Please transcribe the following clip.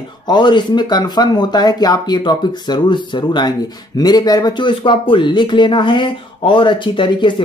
और इसमें कंफर्म होता है कि आपके ये टॉपिक जरूर जरूर आएंगे। मेरे प्यारे बच्चों, इसको आपको लिख लेना है और अच्छी तरीके से।